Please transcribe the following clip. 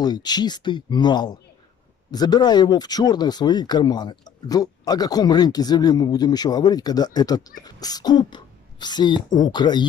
Чистый нал, забирая его в черные свои карманы. Ну, о каком рынке земли мы будем еще говорить, когда этот скуп всей Украины.